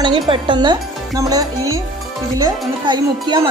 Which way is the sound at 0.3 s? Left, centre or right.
Centre.